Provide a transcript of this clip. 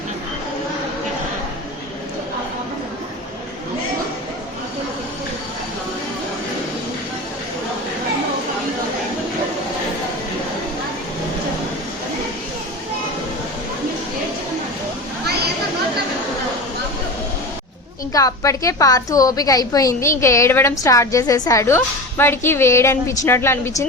ఇంకా అప్పటికే పార్థు ఓపిక అయిపోయింది. ఇంకా ఏడవడం స్టార్ట్ చేసేసాడు. వాడికి వేడి అనిపించినట్లు అనిపించింది.